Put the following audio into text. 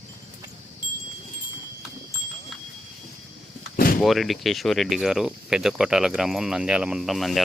బోరెడ్డి కేశవరెడ్డి గారు, పెద్దకొట్టాల గ్రామం, నంద్యాల మండలం, నంద్యాల.